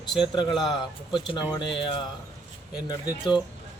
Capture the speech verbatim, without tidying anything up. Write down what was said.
ಕ್ಷೇತ್ರಗಳ ಉಪಚುನಾವಣೆಯ ಏನು ನಡೆದಿತ್ತು.